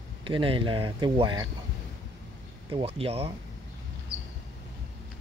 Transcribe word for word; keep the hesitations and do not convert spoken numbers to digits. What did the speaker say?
Cái này là cái quạt, cái quạt gió.